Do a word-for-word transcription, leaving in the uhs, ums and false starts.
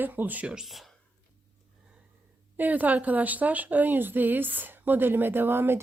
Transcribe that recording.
Buluşuyoruz. Evet arkadaşlar, ön yüzdeyiz. Modelime devam ediyoruz.